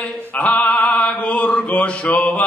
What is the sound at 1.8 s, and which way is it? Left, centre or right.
Mantra, left.